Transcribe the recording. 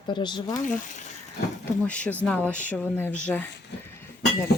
Переживала, тому що знала, що вони вже як.